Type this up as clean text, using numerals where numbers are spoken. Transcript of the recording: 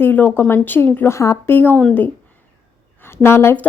ఒక మంచి ఇంట్లో హ్యాపీగా ఉంది. నా లైఫ్.